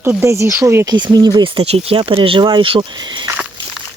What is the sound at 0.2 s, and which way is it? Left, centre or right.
Speech, right.